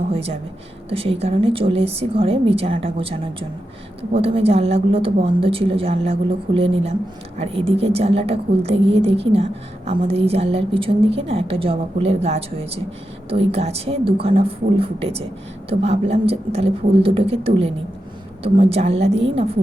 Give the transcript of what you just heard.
হয়ে যাবে। তো সেই কারণে চলে এসেছি ঘরে বিছানাটা গোছানোর জন্য। তো প্রথমে জানলাগুলো তো বন্ধ ছিল, জানলাগুলো খুলে নিলাম। আর এদিকের জানলাটা খুলতে গিয়ে দেখি না, আমাদের এই জানলার পিছন দিকে না একটা জবা ফুলের গাছ হয়েছে। তো ওই গাছে দুখানা ফুল ফুটেছে। তো ভাবলাম যে তাহলে ফুল দুটোকে তুলে নিই। তো জানলা দিয়েই না ফুল।